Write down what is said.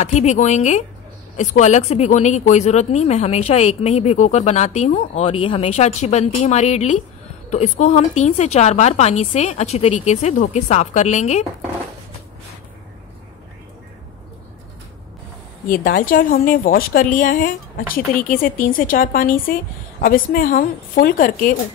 ही भिगोएंगे, इसको अलग से भिगोने की कोई ज़रूरत नहीं। मैं हमेशा एक में ही भिगोकर बनाती हूँ और ये हमेशा अच्छी बनती है हमारी इडली। तो इसको हम 3 से 4 बार पानी से अच्छी तरीके से धो के साफ कर लेंगे। ये दाल चावल हमने वॉश कर लिया है अच्छी तरीके से 3 से 4 पानी से। अब इसमें हम फुल करके।